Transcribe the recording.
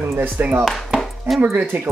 This thing up, and we're gonna take a